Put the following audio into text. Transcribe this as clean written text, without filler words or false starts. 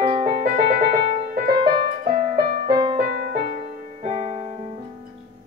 (no speech)